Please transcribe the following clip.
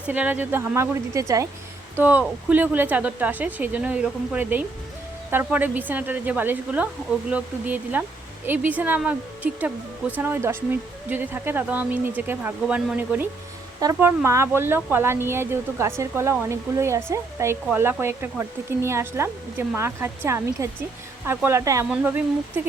ছেলেরা যেহেতু হামাগুড়ি দিতে চায় তো খুলে খুলে চাদরটা আসে, সেই জন্য এরকম করে দেই। তারপরে বিছানাটার যে বালিশগুলো ওগুলো একটু দিয়ে দিলাম। এই বিছানা আমার ঠিকঠাক গোছানো ওই 10 মিনিট যদি থাকে তাতেও আমি নিজেকে ভাগ্যবান মনে করি। তারপর মা বলল কলা নিয়ে আয়, যেহেতু গাছের কলা অনেকগুলোই আছে, তাই কলা কয়েকটা ঘর থেকে নিয়ে আসলাম। যে মা খাচ্ছে আমি খাচ্ছি, আর কলাটা এমনভাবেই মুখ থেকে।